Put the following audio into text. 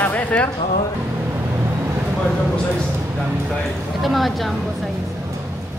Okay, sir? Oo. Ito mga jumbo size. Jumbo size. Ito mga jumbo size.